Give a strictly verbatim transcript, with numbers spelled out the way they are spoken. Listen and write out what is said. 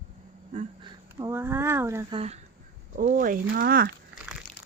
อ่ะว้าวนะคะ โอ้ยเนาะ